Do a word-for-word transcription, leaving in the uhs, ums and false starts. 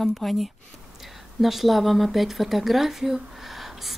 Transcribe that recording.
Компании. Нашла вам опять фотографию с